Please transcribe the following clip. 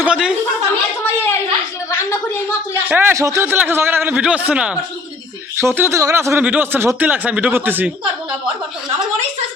কদি। আমি তোমার রান্না করে এই মাত্র। এ সত্যি সত্যি লাগছে ঝগড়া, কোনো ভিডিও হচ্ছে না। শুরু করে দিছি। সত্যি সত্যি ঝগড়া আছে, কোনো ভিডিও হচ্ছে না, সত্যি লাগছে, আমি ভিডিও করতেছি। করবো না, বর বর করবো না। আমার মনে ইচ্ছা।